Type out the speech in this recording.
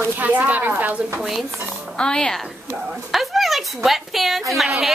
When Cassie got her 1,000 points. Oh yeah. I was wearing like sweatpants and my hair.